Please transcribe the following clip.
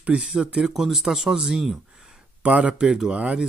Precisa ter quando está sozinho, para perdoar.